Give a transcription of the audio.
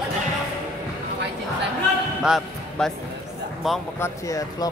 បាទបើបងប្រកាសជាធ្លាប់។